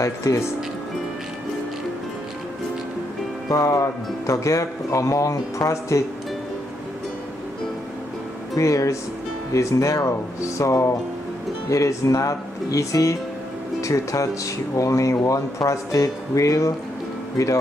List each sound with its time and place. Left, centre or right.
0.0 s speech: left
3.5 s speech: left
8.5 s speech: left